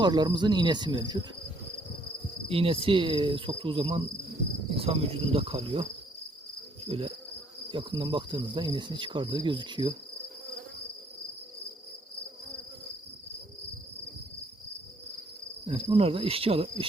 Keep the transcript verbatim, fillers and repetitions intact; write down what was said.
Arılarımızın iğnesi mevcut. İğnesi soktuğu zaman insan vücudunda kalıyor. Şöyle yakından baktığınızda iğnesini çıkardığı gözüküyor. Evet, bunlar da işçi,